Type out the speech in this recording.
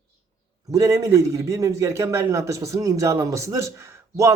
Bu dönemiyle ilgili bilmemiz gereken Berlin Antlaşması'nın imzalanmasıdır. Bu